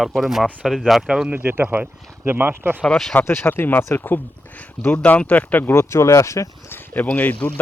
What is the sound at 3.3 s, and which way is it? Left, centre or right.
Speech, left.